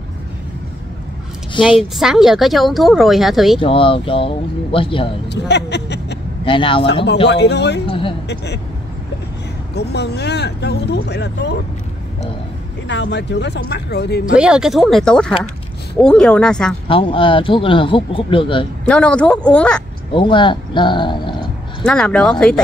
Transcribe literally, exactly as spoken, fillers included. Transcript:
Ngày sáng giờ có cho uống thuốc rồi hả Thủy? Cho cho uống thuốc quá trời. Ngày nào mà nó cho quậy thôi. Cũng mừng á, cho uống thuốc vậy là tốt. Ờ. Khi nào mà chữa xong mắt rồi thì Thủy ơi, cái thuốc này tốt hả? Uống vô nó sao? Không, à, thuốc hút hút được rồi. No, no, thuốc uống á. Uống á, nó nó làm đầu óc Thủy.